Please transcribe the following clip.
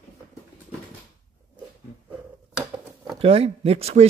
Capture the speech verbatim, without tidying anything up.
Okay, next question.